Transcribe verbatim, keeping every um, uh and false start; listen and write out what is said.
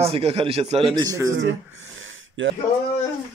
Sticker kann ich jetzt leider nicht filmen. Ja.